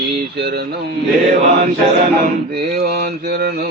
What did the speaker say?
శరణం. దేవాన్ శరణం. దేవాన్ శరణం.